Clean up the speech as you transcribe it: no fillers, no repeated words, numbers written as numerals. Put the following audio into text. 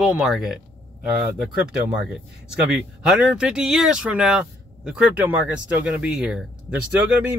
Bull market, the crypto market. It's going to be 150 years from now, the crypto market's still going to be here. There's still going to be